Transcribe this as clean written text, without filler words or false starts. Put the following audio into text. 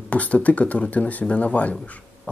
Пустоты, которую ты на себя наваливаешь.